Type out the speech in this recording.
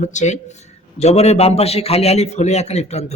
হচ্ছে জবরের বাম পাশে খালি আলিফ হলে এক আলিফ টানতে।